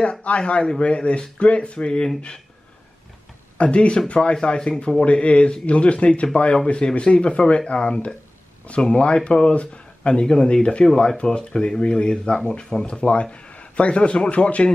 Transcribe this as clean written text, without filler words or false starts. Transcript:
Yeah, I highly rate this. Great 3-inch. A decent price, I think, for what it is. You'll just need to buy, obviously, a receiver for it and some LiPos, and you're going to need a few LiPos because it really is that much fun to fly. Thanks ever so much for watching.